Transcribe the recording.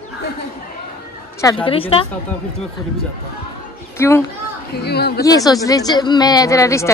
शादी का रिश्ता? फिर तो मैं खुद भी जाता। क्यों? ये सोच ले मैं तेरा रिश्ता।